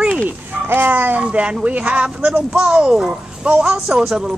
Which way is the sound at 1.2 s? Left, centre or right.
Right.